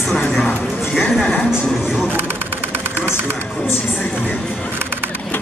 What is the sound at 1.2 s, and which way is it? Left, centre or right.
Speech, centre.